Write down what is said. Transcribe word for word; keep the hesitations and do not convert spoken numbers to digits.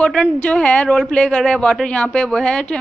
Important जो है role play कर रहा है वाटर यहाँ पे, वो है।